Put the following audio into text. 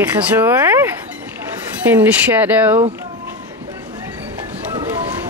Hoor. In de shadow.